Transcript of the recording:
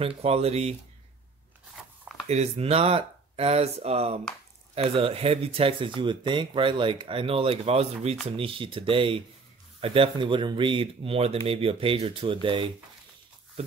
Print quality, it is not as a heavy text as you would think, right? Like, I know, like, if I was to read some Nietzsche today, I definitely wouldn't read more than maybe a page or two a day. But